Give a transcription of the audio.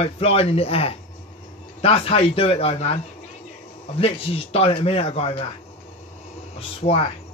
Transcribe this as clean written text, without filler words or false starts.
Flying in the air. That's how you do it though, man. I've literally just done it a minute ago, man. I swear.